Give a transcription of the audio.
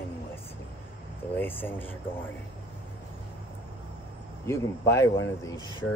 With the way things are going. You can buy one of these shirts.